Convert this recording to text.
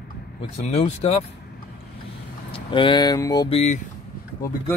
with some new stuff, and we'll be good.